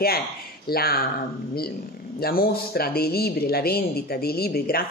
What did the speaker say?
Che è la mostra dei libri, la vendita dei libri grazie.